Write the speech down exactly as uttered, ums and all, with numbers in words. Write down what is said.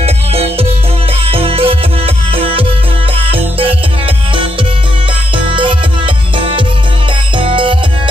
(no speech)